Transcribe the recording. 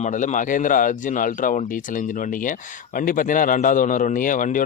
Model Mahindra Arjun Ultra 1 diesel engine வண்டிங்க. வண்டி பார்த்தீங்கன்னா ரெண்டாவது ஓனர் வண்டிங்க. வண்டியோட.